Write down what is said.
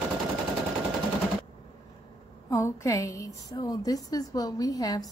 Okay, so this is what we have.